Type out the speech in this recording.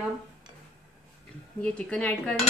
अब ये chicken add कर रही।